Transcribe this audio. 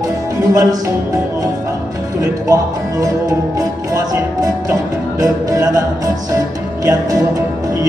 Nous valsons enfin tous les trois au troisième temps de la valse. Y a toi, y